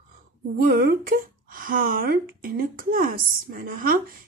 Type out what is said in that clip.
Work hard in a class معناها.